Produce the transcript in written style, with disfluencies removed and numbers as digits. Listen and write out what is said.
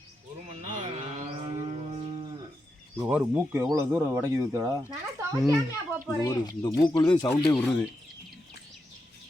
இங்கே ஒரு மூக்கு எவ்வளோ தூரம் உடைக்குது தேடா. இங்கே ஒரு இந்த மூக்குல தான் சவுண்டே விடுறது.